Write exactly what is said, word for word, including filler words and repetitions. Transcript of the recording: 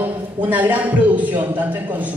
Una gran producción, tanto en consumo.